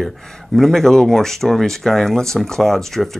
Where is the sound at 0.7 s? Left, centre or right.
Centre.